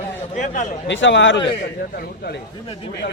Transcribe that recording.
નિશામાં સારું છે.